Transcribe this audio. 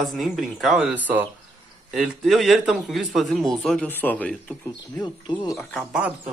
Nem brincar, olha só. Eu e ele estamos com gripe, fazer moço, olha só, velho. Eu tô acabado.